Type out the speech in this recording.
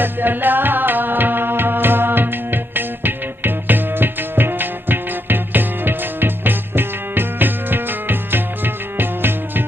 चला।